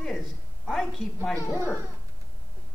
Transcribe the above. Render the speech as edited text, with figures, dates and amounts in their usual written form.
Is I keep my word.